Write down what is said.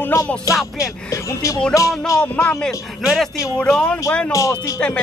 Un homo sapien, un tiburón, no mames, no eres tiburón, bueno, si te